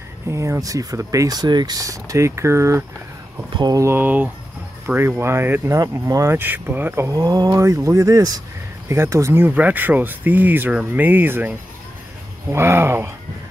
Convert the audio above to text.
And let's see for the basics, Taker, Apollo, Bray Wyatt, not much, but oh, look at this. They got those new retros. These are amazing. Wow.